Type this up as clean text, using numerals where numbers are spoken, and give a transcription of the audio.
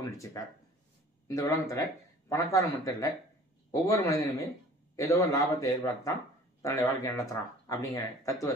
நடிச்சிருக்கார். இந்த உலகத்தில் பணக்காரன் மட்டும் இல்லை, ஒவ்வொரு மனிதனுமே ஏதோ ஒரு லாபத்தை எதிர்பார்த்து தான் தன்னுடைய வாழ்க்கை நடத்துகிறான் அப்படிங்கிற தத்துவ.